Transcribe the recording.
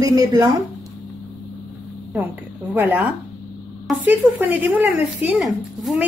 Mes blancs. Donc voilà. Ensuite, vous prenez des moules à muffins, vous mettez